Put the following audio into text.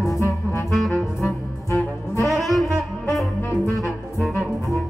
(no speech)